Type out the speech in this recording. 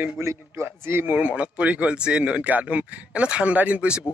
বুলি, কিন্তু আজি মোৰ মনত পৰি গ'ল যে নৈত গা ধুম। এনে ঠাণ্ডা দিন পৰিছে।